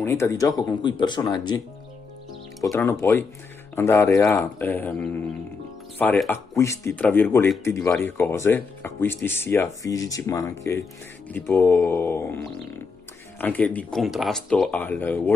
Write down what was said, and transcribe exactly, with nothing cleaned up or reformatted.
Moneta di gioco con cui i personaggi potranno poi andare a ehm, fare acquisti, tra virgolette, di varie cose, acquisti sia fisici ma anche tipo anche di contrasto al.